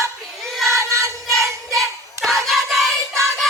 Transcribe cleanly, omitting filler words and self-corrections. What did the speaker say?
പിള്ളനന്ദന്റെ തകതൈ.